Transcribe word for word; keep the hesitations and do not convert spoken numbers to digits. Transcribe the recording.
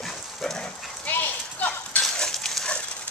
Hey, go.